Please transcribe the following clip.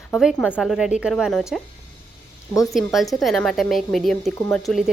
હવે એક મસાલો રેડી કરવાનો છે, બહુ સિમ્પલ છે. તો એના માટે મેં એક મીડિયમ તીખું મરચું લીધેલું.